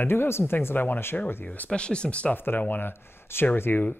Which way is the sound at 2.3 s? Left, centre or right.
Left.